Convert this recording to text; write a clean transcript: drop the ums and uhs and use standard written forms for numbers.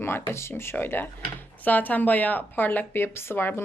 Açayım şöyle. Zaten bayağı parlak bir yapısı var.